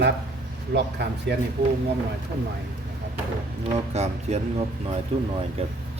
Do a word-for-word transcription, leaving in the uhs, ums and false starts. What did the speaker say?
รับล็อกขามเสียนนี่ผู้งบหน่อยทุนหน่อยนะครับ เราขามเสียนงบหน่อยทุนหน่อยก็